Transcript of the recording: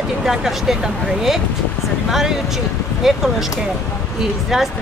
Takav štetan projekt, zanemarujući ekološke i zdravstvene.